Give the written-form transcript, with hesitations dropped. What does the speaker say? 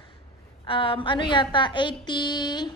Ano yata, 80.